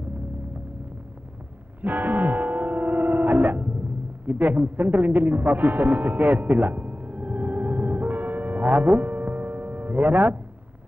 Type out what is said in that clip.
അല്ല, ഇദ്ദേഹം central intelligence officer mister KS Pillai. Babu, Jayaraj.